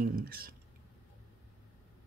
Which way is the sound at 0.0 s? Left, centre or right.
Right.